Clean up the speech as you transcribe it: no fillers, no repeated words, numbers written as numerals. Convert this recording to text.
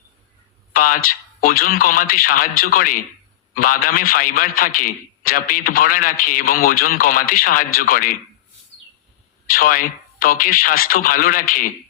5. ওজন কমাতে সাহায্য করে। বাদামে ফাইবার থাকে, যা পেট ভরা রাখে এবং ওজন কমাতে সাহায্য করে। 6. ত্বকের স্বাস্থ্য ভালো রাখে।